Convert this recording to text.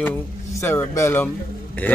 Cerebellum.